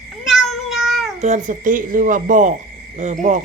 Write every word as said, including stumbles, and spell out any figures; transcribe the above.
เตือนสติหรือว่าบอกเออบอก